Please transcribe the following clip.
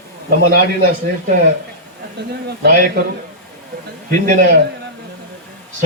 ನಮ್ಮ ನಾಡಿನ ಶ್ರೇಷ್ಠ ನಾಯಕರು, ಹಿಂದಿನ.